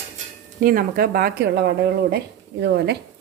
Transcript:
ഇനി നമുക്ക് ബാക്കിയുള്ള വടകളൂടെ ഇതുപോലെ